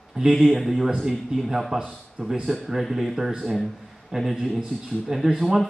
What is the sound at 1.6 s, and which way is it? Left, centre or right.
Speech, right.